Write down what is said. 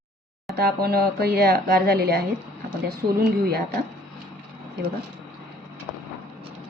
आता आपण कैऱ्या गार झालेल्या आहेत, आपण त्या सोलून घेऊया आता. हे बघा.